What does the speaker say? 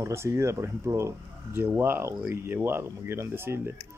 Recibida, por ejemplo, Yeguá o Iyeguá, como quieran decirle.